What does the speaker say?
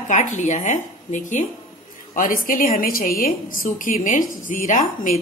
काट लिया है देखिए। और इसके लिए हमें चाहिए सूखी मिर्च, जीरा, मेथी।